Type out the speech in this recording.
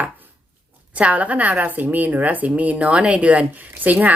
ชาวลัคนาราศีมีนหรือราศีมีนเนาะในเดือนสิงหา